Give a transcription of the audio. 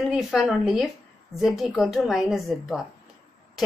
If and only if z equal to minus z bar.